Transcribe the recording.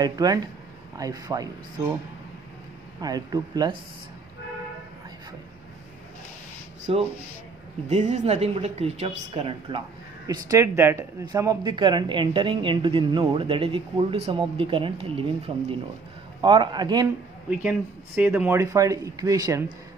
I2 and I5. So I2 plus I5. So this is nothing but a Kirchhoff's current law. It states that sum of the current entering into the node, that is equal to sum of the current leaving from the node. Or again we can say the modified equation.